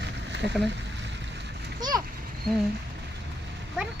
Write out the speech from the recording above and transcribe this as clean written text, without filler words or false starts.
का नाही? बंद.